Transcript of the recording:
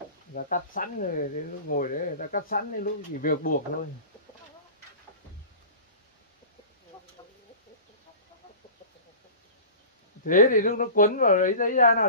Người ta cắt sẵn rồi, lúc ngồi đấy người ta cắt sẵn nên lúc chỉ việc buộc thôi. Thế thì lúc nó quấn vào đấy lấy ra nào.